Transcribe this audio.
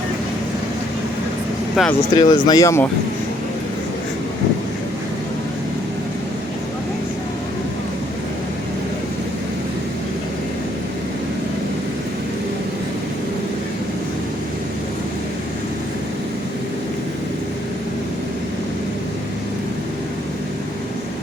Та, зустріли знайомого.